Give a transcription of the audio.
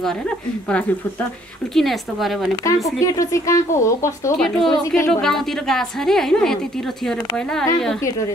गरेर प्राथमिक फुत्त। अनि किन यस्तो गर्यो भने केटो चाहिँ कहाँको हो, कस्तो हो? केटो गाउँतिर गएको छ अरे होइन, यतैतिर थियो अरे पहिला। केटो।